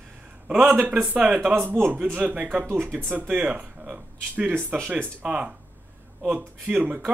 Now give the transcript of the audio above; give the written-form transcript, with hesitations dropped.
Рады представить разбор бюджетной катушки CTR 406A от фирмы.